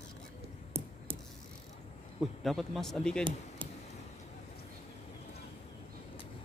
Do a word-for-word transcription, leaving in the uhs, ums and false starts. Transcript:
Wih, dapat Mas Andika ini.